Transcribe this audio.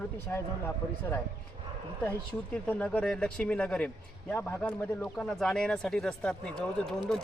मारुती शाळेजवळ हा परिसर आहे. इथं हे शिवतीर्थ नगर आहे, लक्ष्मी नगर आहे. या भागांमध्ये लोकांना जाण्या येण्यासाठी रस्ताच नाही. जवळजवळ दोन दोन.